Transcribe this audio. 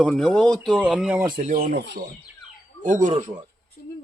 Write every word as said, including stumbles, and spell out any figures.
ও তো আমি আমার ছেলে অনব সোয়ার, ও গরো সোয়ার।